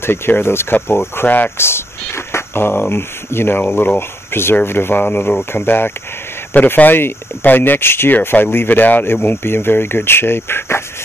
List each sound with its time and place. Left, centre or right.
0.0 s speech: left
1.6 s a sound: left
4.3 s speech: left